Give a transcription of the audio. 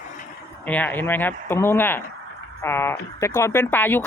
เนี่ยเห็นไหมครับ ตรงนู้นอ่ะ แต่ก่อนเป็นป่ายู